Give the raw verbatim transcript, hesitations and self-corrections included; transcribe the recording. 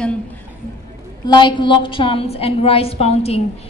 Like log drums and rice pounding.